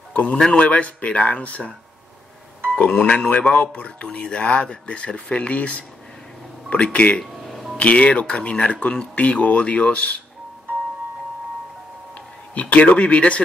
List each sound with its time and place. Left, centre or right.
0.1 s a man's voice: left
3.0 s a man's voice: left
7.4 s music: centre
7.7 s a man's voice: left
9.1 s a man's voice: left
12.5 s a man's voice: left